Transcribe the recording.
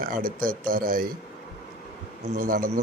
അടുത്തെത്താറായി. നമ്മൾ നടന്ന്.